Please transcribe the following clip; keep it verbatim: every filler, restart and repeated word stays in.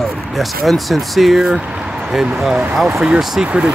That's unsincere and uh, out for your secret.